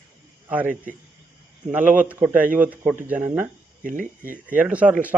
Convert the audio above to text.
ಆ ರೀತಿ 40 ಕೋಟಿ 50 ಕೋಟಿ ಜನನ ಇಲ್ಲಿ 2000.